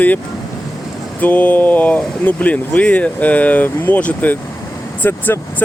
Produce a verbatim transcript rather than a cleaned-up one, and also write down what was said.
То, ну блін, ви е, можете. Це, це, це.